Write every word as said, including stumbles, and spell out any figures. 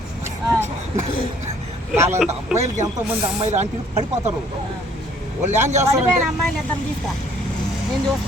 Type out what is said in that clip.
ఆ. అలాంటి అబ్బాయిలకి ఎంతమంది అమ్మాయిలు అంటే పడిపోతారు. వాళ్ళు ఏం చేస్తారు? పడిపోయిన అమ్మాయిని ఇద్దరు తీస్తా, నేను చూస్తా.